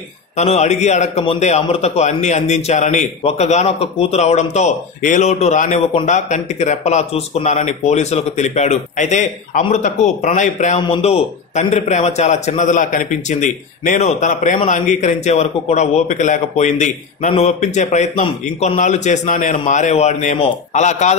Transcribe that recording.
తను అడిగి అడక్క ముందే అమృతకు అన్ని అందించానని, ఒక్కగానొక్క కూతురు అవడంతో ఏ లోటు రానివ్వకుండా కంటికి రెప్పలా చూసుకున్నానని పోలీసులకు తెలిపాడు. అయితే అమృతకు ప్రణయ్ ప్రేమ ముందు తండ్రి ప్రేమ చాలా చిన్నదిలా కనిపించింది. నేను తన ప్రేమను అంగీకరించే వరకు కూడా ఓపిక లేకపోయింది. నన్ను ఒప్పించే ప్రయత్నం ఇంకొన్నాళ్ళు చేసినా నేను మారేవాడినేమో. అలా కాదు.